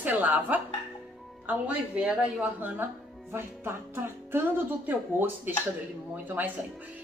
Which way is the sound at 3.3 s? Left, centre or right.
Right.